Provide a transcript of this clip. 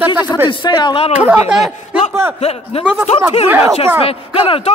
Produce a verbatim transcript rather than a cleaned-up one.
You just have to say it out loud a little bit, man. Look, bro, move stop tearing my chest, man. No, no, don't.